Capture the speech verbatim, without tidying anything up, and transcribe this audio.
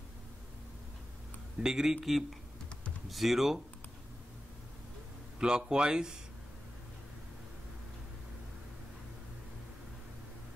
Degree keep zero, clockwise.